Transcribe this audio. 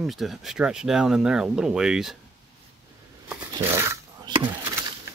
Seems to stretch down in there a little ways. So I'm just gonna